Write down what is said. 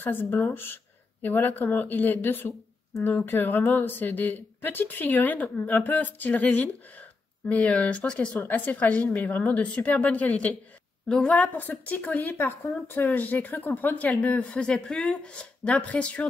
Trace blanche. Et voilà comment il est dessous. Donc vraiment, c'est des petites figurines, un peu style résine. Mais je pense qu'elles sont assez fragiles, mais vraiment de super bonne qualité. Donc voilà pour ce petit colis. Par contre, j'ai cru comprendre qu'elle ne faisait plus d'impression.